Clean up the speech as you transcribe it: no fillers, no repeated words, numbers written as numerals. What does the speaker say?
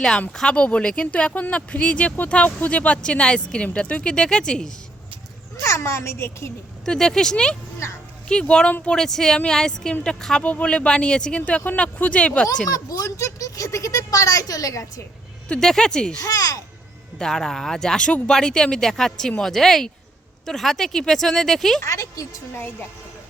খাবো বলে, কিন্তু এখন না ফ্রিজে কোথাও খুঁজে পাচ্ছি না আইসক্রিমটা। তুই কি দেখেছিস? না মা, আমি দেখিনি। তুই দেখিসনি? না। কি গরম পড়েছে, আমি আইসক্রিমটা খাবো বলে বানিয়েছি, কিন্তু এখন না খুঁজেই পাচ্ছি না। বোন চুটকি খেতে খেতে পাড়ায় চলে গেছে। তুই দেখেছিস? হ্যাঁ। দাঁড়া, আজ আসুক বাড়িতে, আমি দেখাচ্ছি মজা। এই তোর হাতে কি পেছনে দেখি? আরে কিছু নাই, দেখো।